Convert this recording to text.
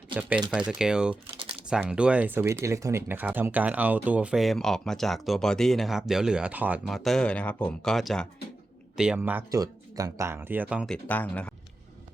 จะเป็นไฟสเกล สั่งด้วยสวิตช์อิเล็กทรอนิกส์นะครับทำการเอาตัวเฟรมออกมาจากตัว body นะครับ เดี๋ยวเหลือถอดมอเตอร์นะครับ ผมก็จะ เตรียม mark จุดต่างๆ ที่จะต้องติดตั้งนะครับ